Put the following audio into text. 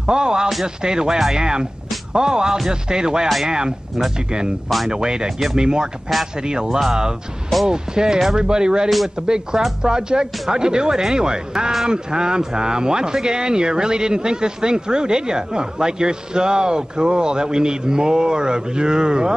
Oh, I'll just stay the way I am. Oh, I'll just stay the way I am, unless you can find a way to give me more capacity to love. Okay, everybody ready with the big craft project? How'd you do it anyway? Tom, Tom, Tom. Once again, you really didn't think this thing through, did you? Like you're so cool that we need more of you.